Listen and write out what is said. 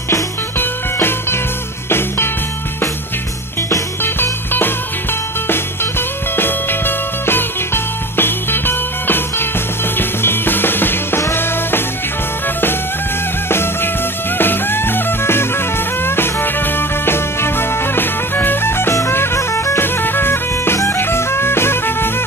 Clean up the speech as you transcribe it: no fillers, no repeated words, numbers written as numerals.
(no speech)